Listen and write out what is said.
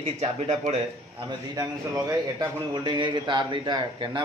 ଏଠି ଚାବିଟା ପଡ଼େ, ଆମେ ଦୁଇଟା ଜିନିଷ ଲଗାଇ ଏଟା ପୁଣି ୱେଲ୍ଡିଂ ହେଇକି ତାର ଦୁଇଟା କେନା।